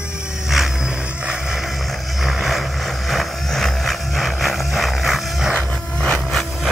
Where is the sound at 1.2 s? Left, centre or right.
Centre.